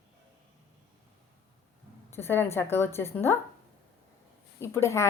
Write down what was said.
చూసారా ఎంత చక్కగా వచ్చేసిందో. ఇప్పుడు హ్యాండ్.